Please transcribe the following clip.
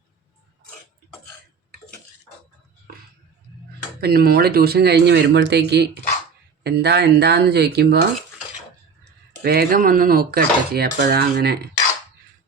പിന്നെ മോള് ട്യൂഷൻ കഴിഞ്ഞ് വരുമ്പോഴത്തേക്ക് എന്താ എന്താന്ന് ചോദിക്കുമ്പോൾ വേഗം വന്ന് നോക്കുക കേട്ടോ ചെയ്യുക. അപ്പോൾ അതാ അങ്ങനെ.